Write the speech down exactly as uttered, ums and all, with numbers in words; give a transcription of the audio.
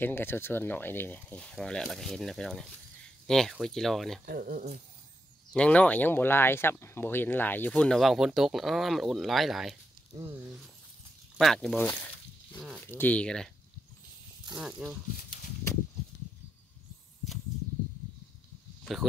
เห็นกับส่วนๆหน่อยเลยนี่ว่าแล้วเราก็เห็นนะพี่น้องนี่ นี่คุยจิรอนี่ เออเออเออ ยังน้อยยังบ่ลายซับบ่เห็นหลายอยู่พุ่นนะวังฝนตกอ๋อมันอุ่นหลายหลาย อืม มากอยู่บ่ มากอยู่ จีก็ได้ มากอยู่ เพิ่น